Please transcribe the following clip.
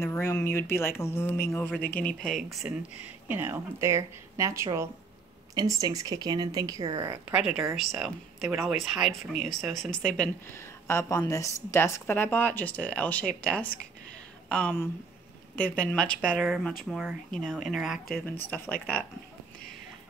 The room, you would be like looming over the guinea pigs, and you know, their natural instincts kick in and think you're a predator, so they would always hide from you. So since they've been up on this desk that I bought, just an L-shaped desk, they've been much better, much more, you know, interactive and stuff like that.